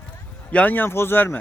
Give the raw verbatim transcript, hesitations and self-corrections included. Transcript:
Yan yan poz verme.